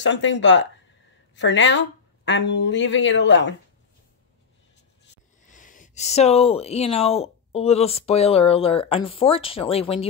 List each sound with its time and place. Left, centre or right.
0.0 s speech: left
5.4 s speech: left